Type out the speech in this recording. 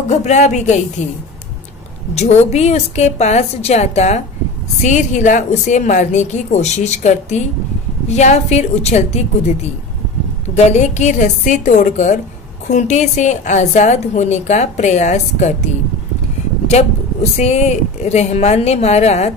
घबरा भी गई थी। जो भी उसके पास जाता, सिर हिला उसे मारने की कोशिश करती या फिर उछलती कूदती, गले की रस्सी तोड़कर खूंटे से आज़ाद होने का प्रयास करती। जब उसे रहमान ने मारा।